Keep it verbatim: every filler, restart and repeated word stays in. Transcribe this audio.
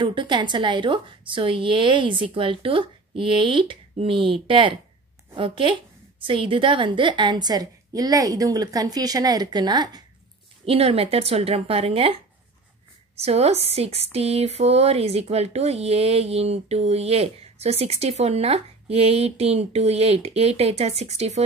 ரூட்டும் cancel ஆயிரும். So A is equal to eight meter. Okay, so இதுதான் வந்து answer. இல்லை இது உங்களுக்கு கன்ஃபியூஷனாக இருக்குன்னா இன்னொரு மெத்தட் சொல்கிறேன் பாருங்கள். So sixty four is equal to A into A. So sixty ஃபோர்னா eight into eight, eight eight are sixty four.